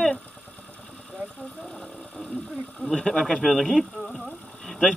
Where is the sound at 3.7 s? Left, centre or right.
Centre.